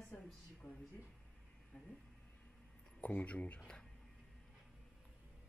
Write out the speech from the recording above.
사람 쓰실 거야, 그지? 아니? 공중전화.